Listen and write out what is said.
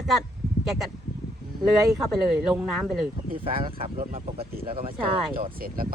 แกก็ เลื้อยเข้าไปเลย ลงน้ำไปเลย พี่ฟ้าก็ขับรถมาปกติแล้วก็มาจอด ใช่ จอดเสร็จแล้วก็